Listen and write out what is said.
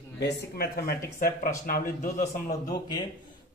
Basic mathematics है, प्रश्नावली 2.2 के।